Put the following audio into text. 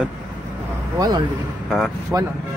One only. Ha? One only.